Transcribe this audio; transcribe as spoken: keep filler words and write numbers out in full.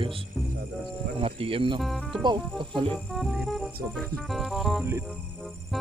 Yes. Mga T M, no? Ito pa oh. Ito, maliit. Sobrang Maliit.